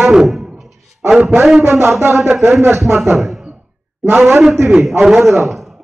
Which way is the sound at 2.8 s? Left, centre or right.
Centre.